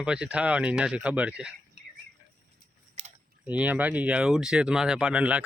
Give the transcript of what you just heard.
પછી થવાની નથી ખબર છે. અહીંયા ભાગી ગયા, હવે ઉડશે તો માથે પાડાને લાગશે.